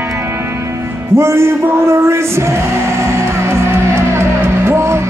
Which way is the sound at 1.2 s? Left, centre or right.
Right.